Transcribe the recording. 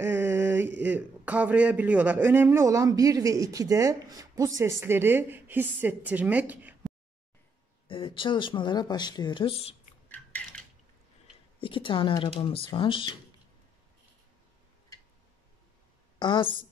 kavrayabiliyorlar. Önemli olan 1 ve 2'de bu sesleri hissettirmek. Evet, çalışmalara başlıyoruz. İki tane arabamız var. A.